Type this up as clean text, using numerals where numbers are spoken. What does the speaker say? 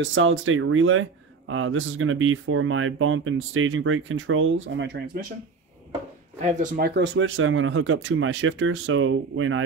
Solid state relay. This is going to be for my bump and staging brake controls on my transmission. I have this microswitch that I'm going to hook up to my shifter, so when I